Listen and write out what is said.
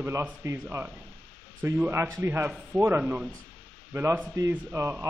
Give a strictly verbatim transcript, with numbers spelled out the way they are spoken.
Velocities are. So you actually have four unknowns. Velocities uh,